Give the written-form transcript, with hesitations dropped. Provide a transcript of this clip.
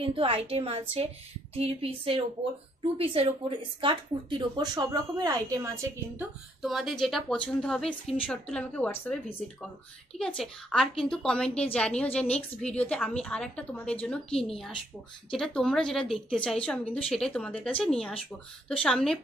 কিন্তু আইটেম আছে 3 পিসের ওপর, 2 পিসের ওপর, স্কার্ট কুর্তির ওপর, সব রকমের আইটেম আছে কিন্তু। তোমাদের যেটা পছন্দ হবে স্ক্রিনশট তুলে আমাকে হোয়াটসঅ্যাপে ভিজিট করো, ঠিক আছে? আর কিন্তু কমেন্টে জানিও যে নেক্সট ভিডিওতে আমি আর একটা তোমাদের জন্য কি নিয়ে আসবো, যেটা তোমরা যেটা দেখতে চাইছো আমি কিন্তু সেটাই তোমাদের কাছে নিয়ে আসবো। তো সামনে।